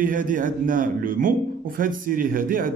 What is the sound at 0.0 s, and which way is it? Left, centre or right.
Speech, right.